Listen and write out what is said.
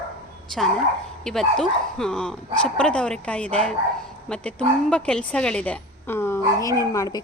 Channel. ಇವತ್ತು ಚಪ್ರದ ಅವರೆಕಾಯಿ ಇದೆ ಮತ್ತು ತುಂಬ ಕೆಲಸಗಳಿದೆ. ಏನೇನು ಮಾಡಬೇಕು.